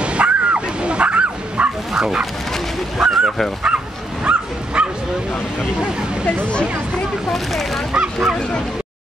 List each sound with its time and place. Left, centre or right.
0.0 s bow-wow: right
2.0 s speech: centre
3.0 s dog: centre
3.6 s bow-wow: right
7.2 s speech: centre
7.9 s speech: centre